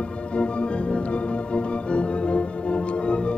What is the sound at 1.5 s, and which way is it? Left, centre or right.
Organ, left.